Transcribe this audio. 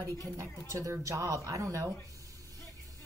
Connected to their job. I don't know.